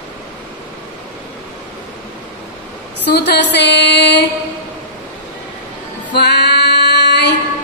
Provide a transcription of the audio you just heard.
શું થશે? વાય.